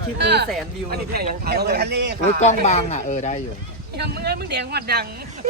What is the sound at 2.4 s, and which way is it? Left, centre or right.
Speech, left.